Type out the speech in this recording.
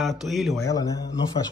Ele ou ela, né? Não faz.